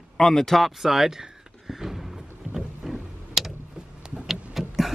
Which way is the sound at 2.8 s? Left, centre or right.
Centre.